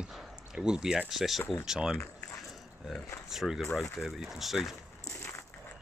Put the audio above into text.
There will be access at all time through the road there that you can see.